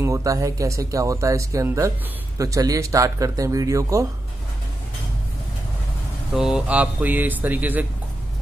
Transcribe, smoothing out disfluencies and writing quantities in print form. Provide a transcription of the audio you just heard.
होता है, कैसे क्या होता है इसके अंदर। तो चलिए स्टार्ट करते हैं वीडियो को। तो आपको ये इस तरीके से।